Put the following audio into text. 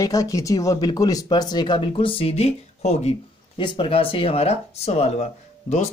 रेखा खींची वो बिल्कुल स्पर्श रेखा बिल्कुल सीधी होगी। इस प्रकार से हमारा सवाल हुआ दोस्तों।